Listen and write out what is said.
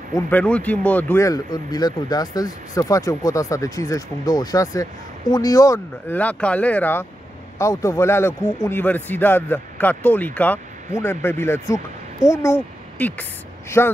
Un penultim duel în biletul de astăzi, să facem cota asta de 50.26. Union La Calera au tăvăleală cu Universidad Catolica. Punem pe bilețuc 1x.